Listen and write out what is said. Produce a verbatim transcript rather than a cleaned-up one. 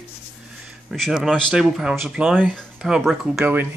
We should have a nice stable power supply. Power brick will go in.